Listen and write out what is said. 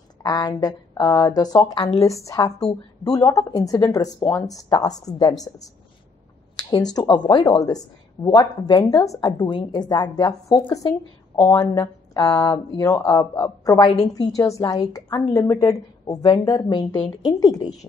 And the SOC analysts have to do a lot of incident response tasks themselves. Hence, to avoid all this, what vendors are doing is that they are focusing on providing features like unlimited vendor maintained integration.